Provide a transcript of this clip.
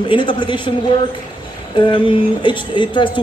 Init application work. It tries to